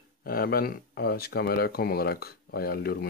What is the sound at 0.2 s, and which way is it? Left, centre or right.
Speech, left.